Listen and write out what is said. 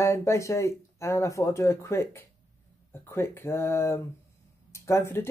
And basically, I thought I'd do a quick going for the